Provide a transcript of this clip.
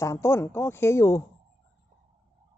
3 ต้นก็โอเคอยู่